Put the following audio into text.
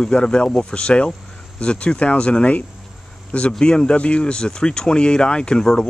We've got available for sale. This is a 2008. This is a BMW. This is a 328i convertible.